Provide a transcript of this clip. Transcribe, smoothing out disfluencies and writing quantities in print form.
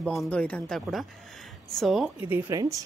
బాగుందో ఇదంతా కూడా. సో ఇది ఫ్రెండ్స్.